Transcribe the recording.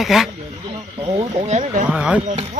Kìa. Ủa, cuộn nhảy nó kìa. Trời ơi.